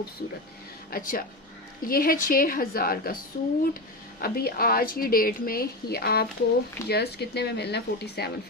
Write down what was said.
खूबसूरत। अच्छा, ये है 6000 का सूट। अभी आज की डेट में ये आपको जस्ट कितने में मिलना है? 47।